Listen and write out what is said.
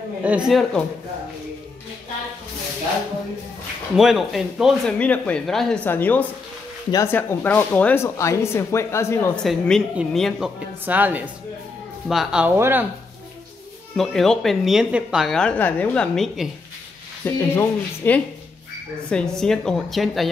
Es cierto. Bueno, entonces, mire, pues, gracias a Dios, ya se ha comprado todo eso. Ahí se fue casi los 6.500 quetzales. Va, ahora nos quedó pendiente pagar la deuda, Mique. Sí. Son, ¿qué? 680.